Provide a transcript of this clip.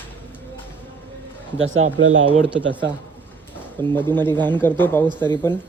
जसा आपल्याला आवडतो तसा. पण मधी मधी घाण करतोय पाऊस तरी पण.